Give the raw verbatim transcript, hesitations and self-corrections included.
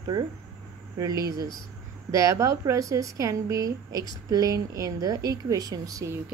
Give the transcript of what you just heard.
Releases. The above process can be explained in the equation. See, you can.